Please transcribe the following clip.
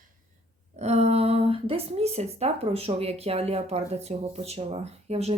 Десь місяць, да, пройшов, як я леопарда цього почала. Я вже